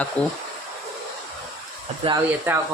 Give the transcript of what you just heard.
Aku. Atau ya tau.